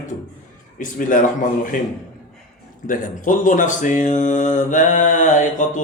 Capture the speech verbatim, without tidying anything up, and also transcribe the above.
বিসমিল্লাহির রহমানির রহিম। দেখেন, কুল্লু নাফসিন যায়িকাতুল।